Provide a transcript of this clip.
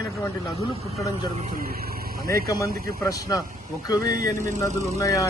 నదులు పుట్టడం జరుగుతుంది. అనేక మందికి ప్రశ్న, 1008 నదులు ఉన్నాయా?